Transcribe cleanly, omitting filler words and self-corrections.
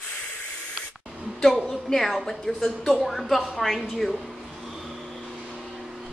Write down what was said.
Don't look now, but there's a door behind you.